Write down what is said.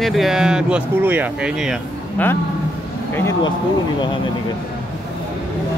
Dia 210 ya kayaknya ya. Hah? Kayaknya 210 nih bahannya nih guys.